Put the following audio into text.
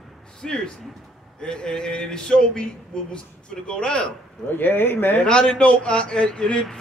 Seriously. And it showed me what was finna go down. Well, yeah, hey, man. And I didn't know, it didn't.